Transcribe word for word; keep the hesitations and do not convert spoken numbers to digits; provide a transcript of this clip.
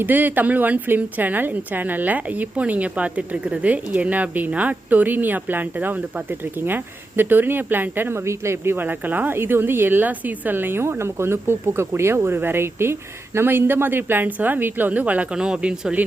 இது Tamil one film channel. இந்த சேனலில் இப்போ நீங்கள் பார்த்துட்டு இருக்கிறது என்ன அப்படின்னா டொரினியா பிளான்ட்டு தான் வந்து பார்த்துட்டு இருக்கீங்க. இந்த டொரினியா பிளான்ட்டை நம்ம வீட்டில் எப்படி வளர்க்கலாம், இது வந்து எல்லா சீசன்லையும் நமக்கு வந்து பூ பூக்கக்கூடிய ஒரு வெரைட்டி. நம்ம இந்த மாதிரி பிளான்ட்ஸை தான் வீட்டில் வந்து வளர்க்கணும் அப்படின்னு சொல்லி.